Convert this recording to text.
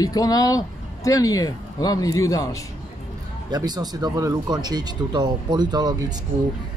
Vykonal, ten je hlavný Judáš. Ja by som si dovolil ukončiť túto politologickú